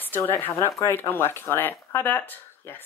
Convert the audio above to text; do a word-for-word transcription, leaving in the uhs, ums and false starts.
Still don't have an upgrade. I'm working on it. Hi, Bert. Yes.